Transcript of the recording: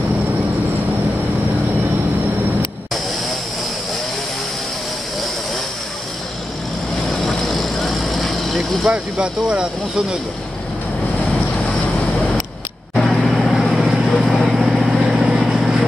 Découpage du bateau à la tronçonneuse.